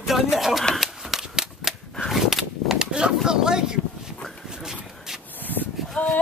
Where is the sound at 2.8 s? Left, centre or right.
Centre.